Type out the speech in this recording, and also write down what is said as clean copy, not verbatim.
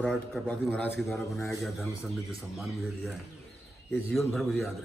कर्पूरावती महाराज के द्वारा बनाया गया धर्म संघ ने जो सम्मान मुझे दिया है, ये जीवन भर मुझे याद।